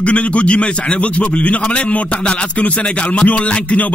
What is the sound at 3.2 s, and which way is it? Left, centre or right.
Music, left.